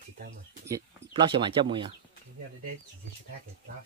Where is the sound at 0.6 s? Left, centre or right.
Centre.